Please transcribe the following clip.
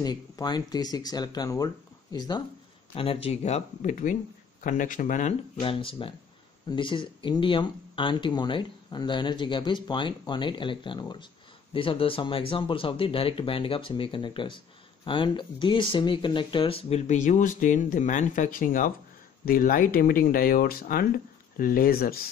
0.36 electron volt is the energy gap between conduction band and valence band. And this is indium antimonide, and the energy gap is 0.18 electron volts. These are the some examples of the direct band gap semiconductors, and these semiconductors will be used in the manufacturing of the light emitting diodes and lasers.